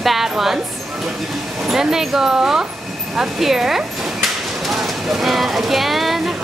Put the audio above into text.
Bad ones. Then they go up here, and again.